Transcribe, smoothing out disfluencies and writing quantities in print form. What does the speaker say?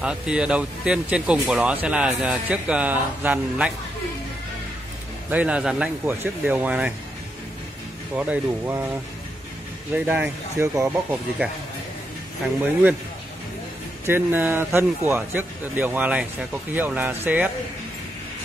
Thì đầu tiên trên cùng của nó sẽ là chiếc dàn lạnh. Đây là dàn lạnh của chiếc điều hòa này, có đầy đủ dây đai, chưa có bóc hộp gì cả, hàng mới nguyên. Trên thân của chiếc điều hòa này sẽ có ký hiệu là CS.